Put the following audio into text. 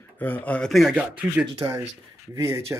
I think I got two digitized VHS.